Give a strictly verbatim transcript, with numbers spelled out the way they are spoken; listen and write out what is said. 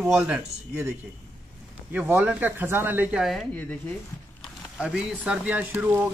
Walnuts, ये देखिए, ये वॉलनट का खजाना लेके आए हैं। ये देखिए, अभी सर्दियां शुरू हो।